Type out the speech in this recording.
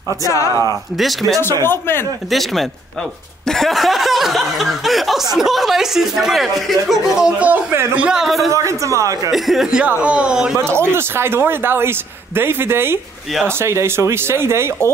Hatsa. Discman. Dat is een Walkman. Een Discman. Oh. Alsnog leest hij het verkeerd. Ik google op Walkman om het verwarrend te maken. Ja, oh, maar het onderscheid hoor je nou is DVD, Ja. CD, sorry, CD.